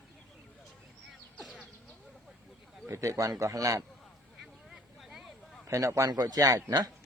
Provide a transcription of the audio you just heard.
Phe te kwan ko halat. Phe na kwan ko chach na.